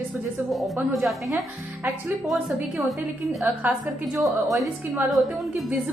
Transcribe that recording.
जिस वजह से वो ओपन हो जाते हैं। एक्चुअली पोर सभी के होते हैं, लेकिन खास करके जो ऑयली स्किन वाले होते हैं उनकी विजिबल।